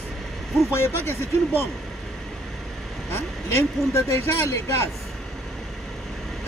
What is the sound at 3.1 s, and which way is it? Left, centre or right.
Speech, left.